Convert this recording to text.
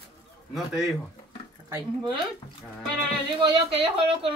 No te dijo. Ay. Pero le digo yo que yo solo.